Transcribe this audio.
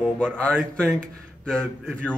But I think that if you're